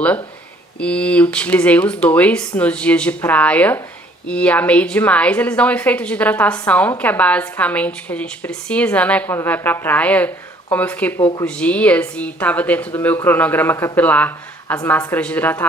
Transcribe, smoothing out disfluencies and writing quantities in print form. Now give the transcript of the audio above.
E utilizei os dois nos dias de praia e amei demais. Eles dão um efeito de hidratação, que é basicamente o que a gente precisa, né, quando vai pra praia. Como eu fiquei poucos dias e tava dentro do meu cronograma capilar as máscaras de hidratação.